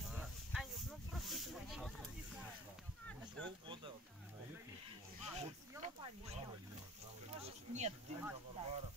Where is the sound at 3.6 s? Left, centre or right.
Centre.